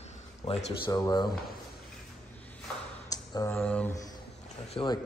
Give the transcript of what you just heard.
Lights are so low. I feel like